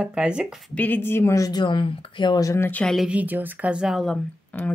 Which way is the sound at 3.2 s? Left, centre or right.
Right.